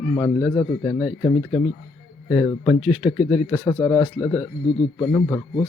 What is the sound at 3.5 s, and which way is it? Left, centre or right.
Speech, centre.